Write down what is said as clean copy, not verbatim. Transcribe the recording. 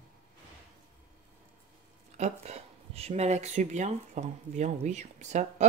Hop, je malaxe bien, enfin bien oui, comme ça, hop.